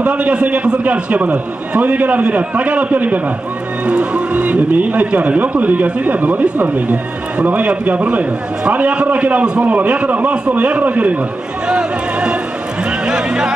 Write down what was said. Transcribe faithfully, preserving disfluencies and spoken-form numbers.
Birdaniga senga qizil kartochka mana. To'y egalari beryapti. Takalab keling bu yoqqa. E, men aytganim yo'q, to'y egasi deyapti. Nima deysizlar menga? Bunaqa gapni gapirmanglar. Qani yaqinroq kelamiz polvonlar, yaqinroq, mast bo'lib, yaqinroq kelinglar.